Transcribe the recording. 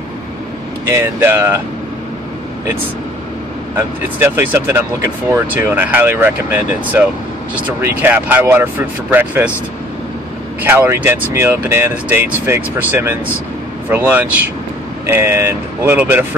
And it's definitely something I'm looking forward to, and I highly recommend it. So just to recap, high water fruit for breakfast, calorie dense meal, bananas, dates, figs, persimmons for lunch, and a little bit of fruit.